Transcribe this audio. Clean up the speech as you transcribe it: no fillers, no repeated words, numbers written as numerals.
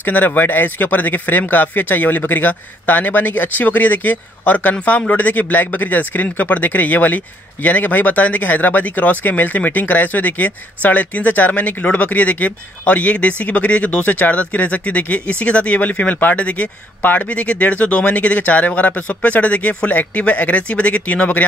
के अंदर white eyes के ऊपर देखिए, फ्रेम काफ़ी अच्छा ये वाली बकरी का, ताने बाने की अच्छी बकरी है देखिए। और कंफर्म लोड देखिए ब्लैक बकरी जो स्क्रीन के ऊपर देख रहे हैं ये वाली, यानी कि भाई बता रहे हैं कि हैदराबादी क्रॉस के मेल से मीटिंग कराए हुए देखिए, 3.5 से 4 महीने की लोड बकरी है देखिए। और ये देसी की बकरी है 2 से 4 दांत की रह सकती है देखिए। इसी के साथ ये वाली फीमेल पार्ट है देखिए, पार्ट भी देखिए 1.5 से 2 महीने की देखिए, चारे वगैरह पे सब पे सड़े देखिए, फुल एक्टिव है, एग्रेसिव है देखिए तीनों बकरियां।